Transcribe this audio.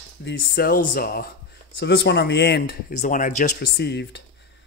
these cells are. So this one on the end is the one I just received.